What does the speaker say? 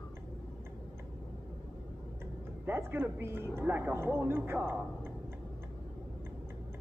That's gonna be like a whole new car.